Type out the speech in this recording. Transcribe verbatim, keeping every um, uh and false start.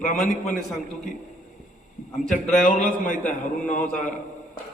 प्रामाणिकपणे सांगतो की आमच्या ड्रायव्हरलाच माहीत आहे, हरुण नावाचा.